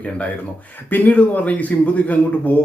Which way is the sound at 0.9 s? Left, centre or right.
Left.